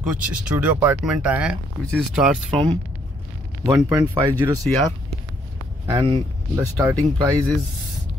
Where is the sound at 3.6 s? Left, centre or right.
Centre.